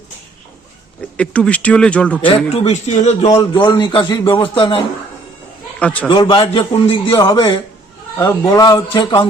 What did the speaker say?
একটু বৃষ্টি হলে জল ঢুকছে নাকি? একটু বৃষ্টি হলে জল নিকাশির ব্যবস্থা নাই। আচ্ছা। জল বাইরে যে কোন দিক দিয়ে হবে বলা হচ্ছে।